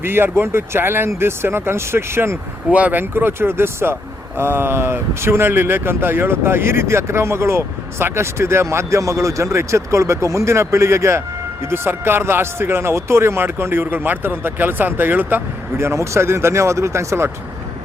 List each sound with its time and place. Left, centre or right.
0.0 s speech: right
2.7 s speech: right
15.8 s speech: right